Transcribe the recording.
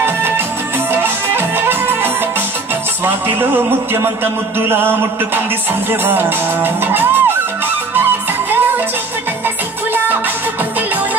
స్వాతిలో ముత్యమంత ముద్దులా ముట్టుకుంది సంధ్యవాన. సందలో చీకటంత సిగ్గులా అంటుకుంది లోన.